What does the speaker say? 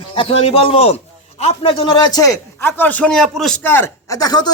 এখন আমি বলবো আপনার জন্য রয়েছে আকর্ষণীয় পুরস্কার। দেখো তো।